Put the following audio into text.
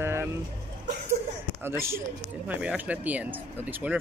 I'll just do my reaction at the end. It'll be spoiler.